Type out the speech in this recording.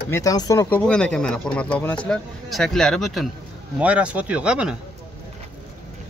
Metan установка bo'lgan ekan mana, hurmatli obunachilar. Chaklari butun. Moy расход yo'q a buni.